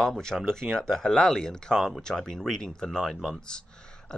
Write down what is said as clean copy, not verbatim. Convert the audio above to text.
Which I'm looking at, the Hilali and Khan, which I've been reading for 9 months, and